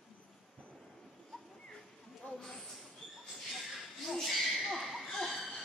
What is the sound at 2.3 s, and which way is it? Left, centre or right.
Speech, centre.